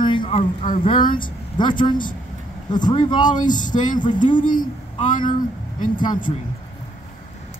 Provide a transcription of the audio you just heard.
Our veterans, the three volleys stand for duty, honor, and country.